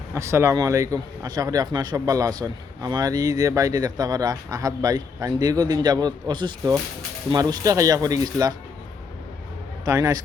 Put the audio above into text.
আসসালামু আলাইকুম, আশা করি আপনারা সব ভালা আছইন। আমার ই যে ভাইরে দেখতা পাররা আহাদ ভাই, তাইন দীর্ঘদিন যাবত অসুস্থ, তুমার উষ্টা খাইয়া পড়ি গেছলা। তাইন আইজকে।